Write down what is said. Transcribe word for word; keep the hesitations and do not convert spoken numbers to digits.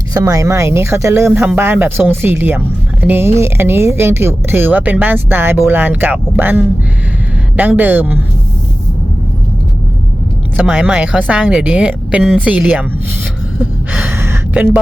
สมัยใหม่นี่เขาจะเริ่มทำบ้านแบบทรงสี่เหลี่ยม อันนี้อันนี้ยังถือถือว่าเป็นบ้านสไตล์โบราณเก่าบ้าน ดั้งเดิม สมัยใหม่เขาสร้างเดี๋ยวนี้เป็นสี่เหลี่ยม เป็น